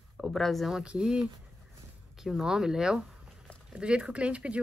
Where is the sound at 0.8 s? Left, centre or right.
Centre.